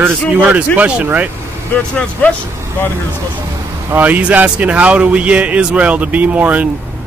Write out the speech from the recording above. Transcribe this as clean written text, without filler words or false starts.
You heard his question, right? Their transgression. No, I didn't hear his question. He's asking, how do we get Israel to be more in